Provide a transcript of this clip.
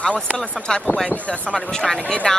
I was feeling some type of way because somebody was trying to get down.